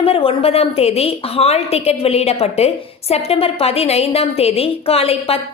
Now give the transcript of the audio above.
September 9ஆம் தேதி hall ticket வெளியிடப்பட்டு செப்டம்பர் 15ஆம் தேதி காலை 10.